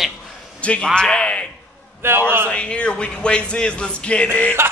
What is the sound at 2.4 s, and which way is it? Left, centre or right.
Speech, left.